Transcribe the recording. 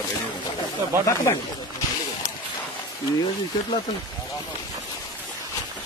చెట్లు.